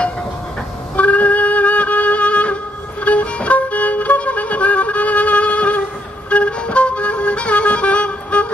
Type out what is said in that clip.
(no speech)